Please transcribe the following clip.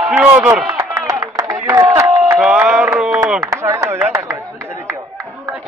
Федор! Хорош! Шальной, да, такой? Залетел.